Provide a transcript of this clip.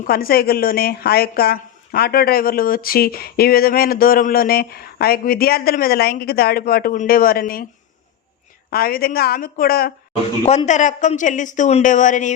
కనుసైగల్లోనే ఆ యొక్క ఆటో డ్రైవర్లు వచ్చి ఈ విధమైన దూరంలోనే ఆ యొక్క విద్యార్థుల మీద లైంగిక దాడిపాటు ఉండేవారని, ఆ విధంగా ఆమెకు కూడా కొంత రొక్కం చెల్లిస్తూ ఉండేవారని.